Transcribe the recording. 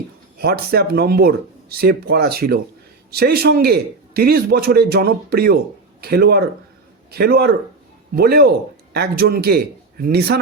WhatsApp নম্বর save করা ছিল। সেই সঙ্গে 30 বছরের জনপ্রিয় খেলোয়াড় বলেও একজনকে নিশানা।